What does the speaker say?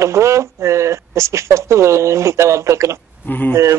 አድርጎ እስኪፈቱ እንዲጠባበቅ ነው።